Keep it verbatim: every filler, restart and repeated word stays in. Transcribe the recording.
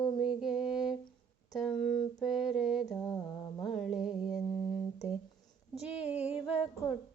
ಭೂಮಿಗೆ ತಂಪೆರೆದ ಮಳೆಯಂತೆ ಜೀವ ಕೊಟ್ಟ.